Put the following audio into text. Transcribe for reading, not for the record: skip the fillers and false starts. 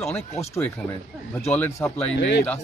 অনেক কষ্ট এখানে, জলের সাপ্লাই নেই।